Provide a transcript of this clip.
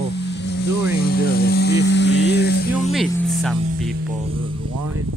During the 50 years, you meet some people who wanted.